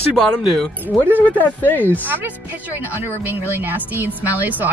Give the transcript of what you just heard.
She bought them new. What is with that face? I'm just picturing the underwear being really nasty and smelly, so